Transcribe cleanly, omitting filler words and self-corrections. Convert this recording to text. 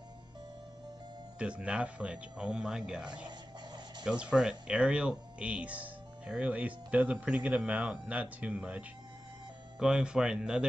Does not flinch. Oh my gosh. Goes for an Aerial Ace. Aerial Ace does a pretty good amount, not too much. Going for another